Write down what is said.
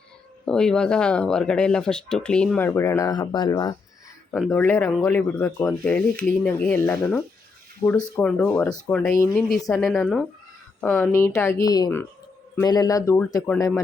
ಇವಾಗ ಹೊರ್ಗಡೆ ಎಲ್ಲ ಫಸ್ಟು ಕ್ಲೀನ್ ಮಾಡಿಬಿಡೋಣ, ಹಬ್ಬ ಅಲ್ವಾ, ಒಂದೊಳ್ಳೆ ರಂಗೋಲಿ ಬಿಡಬೇಕು ಅಂತೇಳಿ ಕ್ಲೀನಾಗಿ ಎಲ್ಲನೂ ಗುಡಿಸ್ಕೊಂಡು ಒರೆಸ್ಕೊಂಡೆ. ಹಿಂದಿನ ದಿವಸನೇ ನಾನು ನೀಟಾಗಿ ಮೇಲೆಲ್ಲ ಧೂಳು ತೆಕ್ಕೊಂಡೆ.